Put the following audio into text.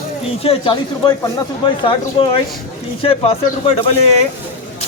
340 रुपये, 50 रुपये, 60 रुपये, 365 रुपये डबल ए.